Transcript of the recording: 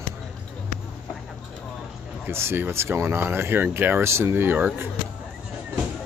You can see what's going on out here in Garrison, New York.